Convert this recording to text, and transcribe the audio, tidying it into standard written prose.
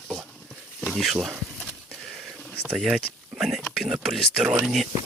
О, відійшло. Стоять в мене пінополістирольні.